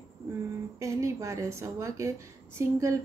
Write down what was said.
पहली बार ऐसा हुआ कि सिंगल।